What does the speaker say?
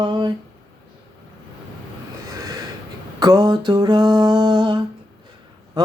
কত রাত।